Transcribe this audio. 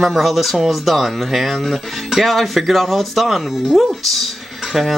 Remember how this one was done, and yeah, I figured out how it's done. Woot! And